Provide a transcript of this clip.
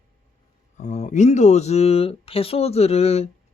Windows 패스워드를